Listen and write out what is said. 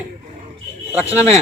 తక్షణమే.